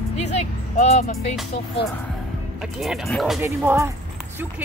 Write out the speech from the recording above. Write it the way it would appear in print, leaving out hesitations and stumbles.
He's like, oh, my face so full. I can't hold anymore.